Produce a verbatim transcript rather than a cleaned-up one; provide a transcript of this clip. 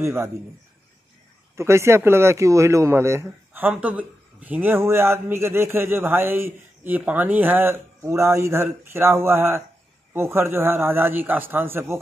विवादी नहीं। तो कैसे आपको लगा कि वही लोग मारे हैं? हम तो भींगे हुए आदमी के देखे जो भाई ये पानी है पूरा इधर खिरा हुआ है, पोखर जो है राजा जी का स्थान से पोखर।